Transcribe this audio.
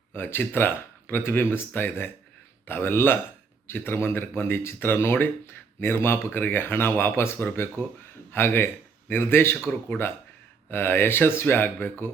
ಚಿತ್ರ ಪ್ರತಿಬಿಂಬಿಸ್ತಾ ಇದೆ. ತಾವೆಲ್ಲ ಚಿತ್ರಮಂದಿರಕ್ಕೆ ಬಂದು ಈ ಚಿತ್ರ ನೋಡಿ ನಿರ್ಮಾಪಕರಿಗೆ ಹಣ ವಾಪಸ್ ಬರಬೇಕು, ಹಾಗೆ ನಿರ್ದೇಶಕರು ಕೂಡ ಯಶಸ್ವಿ ಆಗಬೇಕು.